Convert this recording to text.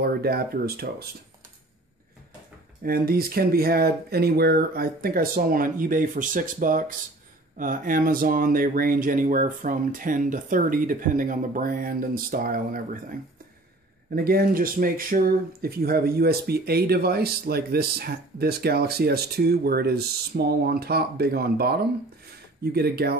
adapter is toast. And these can be had anywhere. I think I saw one on eBay for $6. Amazon, they range anywhere from 10 to 30, depending on the brand and style and everything. And again, just make sure if you have a USB-A device like this Galaxy S2, where it is small on top, big on bottom, you get a